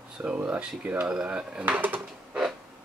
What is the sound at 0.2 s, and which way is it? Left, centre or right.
Speech, centre.